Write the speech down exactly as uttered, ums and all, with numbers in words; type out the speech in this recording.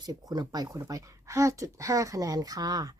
สิบ คุณเอาไปคุณเอาไป ห้าจุดห้า คะแนนค่ะ